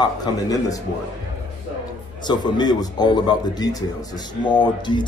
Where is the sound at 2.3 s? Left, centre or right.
Centre.